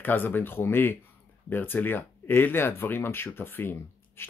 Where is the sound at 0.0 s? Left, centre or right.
Left.